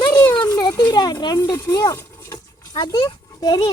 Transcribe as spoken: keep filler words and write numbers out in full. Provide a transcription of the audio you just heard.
மாதிரி ஒன்று எடுத்துக்கிறார் ரெண்டுத்துலேயும். அது பெரிய.